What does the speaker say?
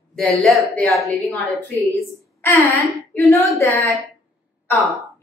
They are living on the trees, and you know that.